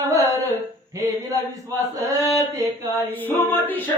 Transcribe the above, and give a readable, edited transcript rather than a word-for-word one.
ठेविला विश्वास ते काळी. सुमती.